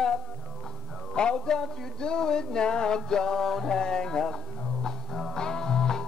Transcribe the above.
Up. Oh, don't you do it now, don't hang up.